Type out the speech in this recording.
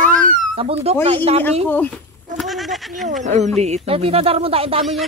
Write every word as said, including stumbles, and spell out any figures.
Sa bundok, dahil Hoy, ihi dami. ako. Sa bundok yun. Ang liit naman. Kaya Tita Darmo, dahil dami niya.